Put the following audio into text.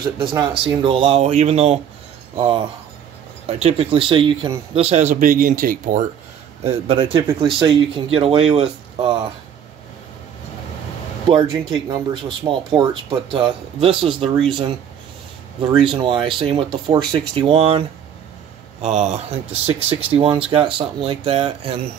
It does not seem to allow, even though I typically say you can, this has a big intake port, but I typically say you can get away with large intake numbers with small ports, but this is the reason why. Same with the 461. I think the 661's got something like that, and